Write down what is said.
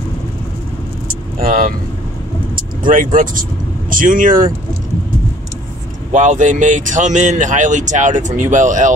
Greg Brooks Jr., while they may come in highly touted from ULL